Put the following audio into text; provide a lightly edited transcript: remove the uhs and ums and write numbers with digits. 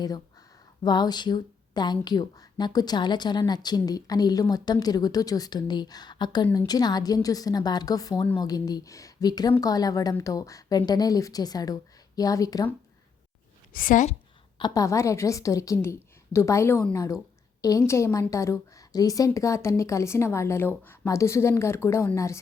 Wow Shiv, thank you, నాకు చాలా చాలా నచ్చింది అని ఇల్లు మొత్తం తిరుగుతూ చూస్తుంది. అక్కడి నుంచి ఆద్యం చూస్తున్న భార్గవ్ ఫోన్ మోగింది. విక్రమ్ కాల్ అవ్వడంతో వెంటనే లిఫ్ట్ చేశాడు. యా విక్రమ్. సార్, ఆ పవార్ అడ్రస్ దొరికింది. దుబాయ్లో ఉన్నాడు. ఏం చేయమంటారు? రీసెంట్గా అతన్ని కలిసిన వాళ్ళలో మధుసూదన్ గారు కూడా ఉన్నారు.